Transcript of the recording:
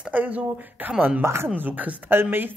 Also kann man machen, so kristallmäßig.